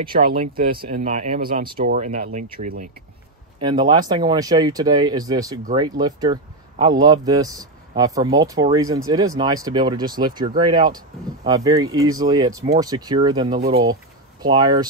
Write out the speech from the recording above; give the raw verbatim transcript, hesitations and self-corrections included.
Make sure I link this in my Amazon store in that Linktree link. And the last thing I want to show you today is this grate lifter. I love this uh, for multiple reasons. It is nice to be able to just lift your grate out uh, very easily. It's more secure than the little pliers.